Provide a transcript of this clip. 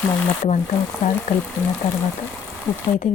మొత్తం అంతా ఒకసారి కలుపుకున్న తర్వాత ఉప్పు అయితే.